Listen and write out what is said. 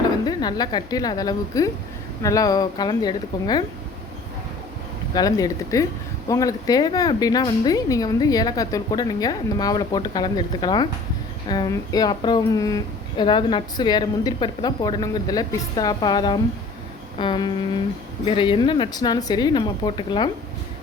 வந்து நல்லா கட்டி இல்லாத அளவுக்கு நல்லா கலந்து எடுத்துக்கோங்க. கலந்து எடுத்துட்டு உங்களுக்கு தேவை அப்படின்னா வந்து நீங்கள் வந்து ஏலக்காய் தூள் கூட நீங்கள் இந்த மாவில் போட்டு கலந்து எடுத்துக்கலாம். அப்புறம் ஏதாவது நட்ஸு வேறு முந்திரி பருப்பு தான் போடணுங்கிறதுல பிஸ்தா, பாதாம், வேறு என்ன நட்ஸ்னாலும் சரி நம்ம போட்டுக்கலாம்.